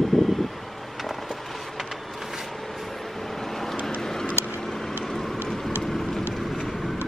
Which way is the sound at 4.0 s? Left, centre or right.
Centre.